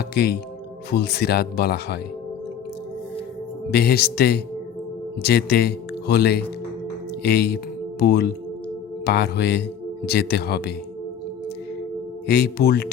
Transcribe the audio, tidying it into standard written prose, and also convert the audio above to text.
কেই পুলসিরাত বলা হয়। বেহেশতে যেতে হলে এই পুল পার হয়ে যেতে হবে। এই পুলটি।